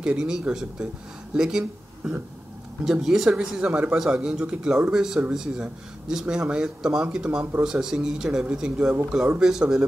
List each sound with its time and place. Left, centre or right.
0.0 s speech: centre